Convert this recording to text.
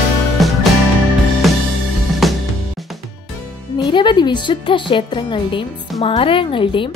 നിരവധി വിശുദ്ധ ക്ഷേത്രങ്ങളുടെയും സ്മാരകങ്ങളുടെയും